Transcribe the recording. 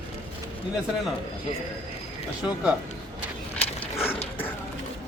ನಿನ್ನ ಹೆಸರೇನು? ಅಶೋಕ.